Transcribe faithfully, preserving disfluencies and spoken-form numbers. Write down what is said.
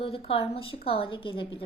Böyle karmaşık hale gelebilir.